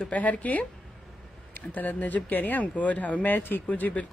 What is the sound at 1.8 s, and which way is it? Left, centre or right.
Speech, left.